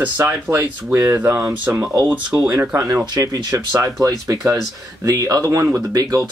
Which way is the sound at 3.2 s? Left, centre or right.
Right.